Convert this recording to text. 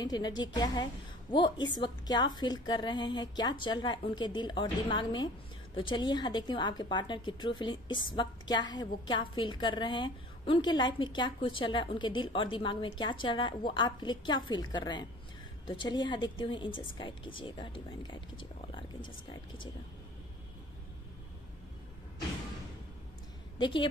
Energy क्या है, वो इस वक्त क्या फील कर रहे हैं, क्या चल रहा है उनके दिल और दिमाग में। तो चलिए यहाँ देखती हूँ आपके पार्टनर की ट्रू फीलिंग इस वक्त क्या है, वो क्या फील कर रहे हैं, उनके लाइफ में क्या कुछ चल रहा है, उनके दिल और दिमाग में क्या चल रहा है, वो आपके लिए क्या फील कर रहे हैं। तो चलिए यहाँ देखते हुए एंजल्स गाइड कीजिएगा, डिवाइन गाइड कीजिएगा, all archangels guide कीजिएगा। देखिए।